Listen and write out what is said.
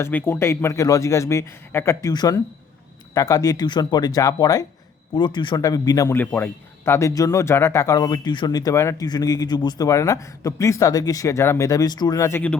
আসবে, কোনটা 8 মার্কের লজিক আসবে। একটা টিউশন টাকা দিয়ে টিউশন পড়ে যা পড়ায়, পুরো টিউশনটা আমি বিনামূল্যে পড়াই তাদের জন্য, যারা টাকার অভাবে টিউশন নিতে পারে না, টিউশনে গিয়ে কিছু বুঝতে পারে না। তো প্লিজ তাদেরকে, যারা মেধাবী স্টুডেন্ট আছে কিন্তু।